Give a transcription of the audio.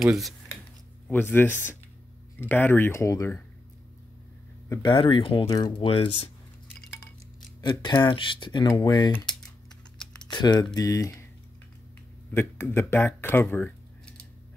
Was this battery holder. The battery holder was attached in a way to the back cover.